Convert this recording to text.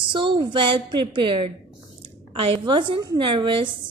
So well prepared. I wasn't nervous.